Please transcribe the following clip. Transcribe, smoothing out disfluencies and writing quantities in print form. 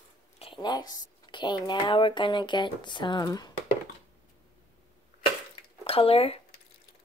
Okay, next. Okay, now we're gonna get some color.